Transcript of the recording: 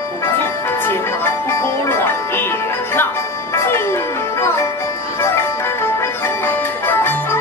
公主千万不可乱言呐。是哦。